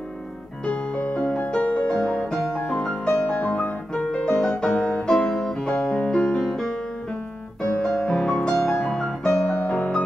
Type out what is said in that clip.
(no speech)